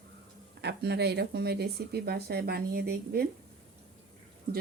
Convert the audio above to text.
আপনারা এরকমের রেসিপি বাসায় বানিয়ে দেখবেন।